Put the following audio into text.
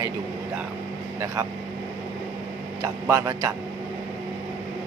ให้ดูดาวนะครับ จากบ้านพระจันทร์